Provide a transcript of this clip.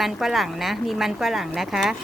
มันฝรั่งนะ มีมันฝรั่งนะคะ